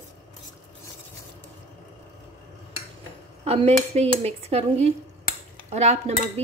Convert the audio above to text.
अब मैं इसमें ये मिक्स करूँगी और आप नमक भी।